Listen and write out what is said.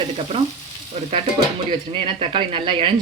அதுக்கப்புறம் ஒரு தட்டு போட்டு மூடி வச்சுருங்க. ஏன்னா தக்காளி நல்லா இழஞ்சி.